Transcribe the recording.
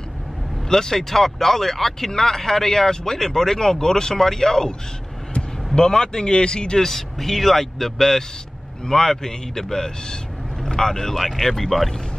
Let's say top dollar. I cannot have they ass waiting, bro. They gonna go to somebody else. But my thing is, he like the best. In my opinion, he the best out of like everybody.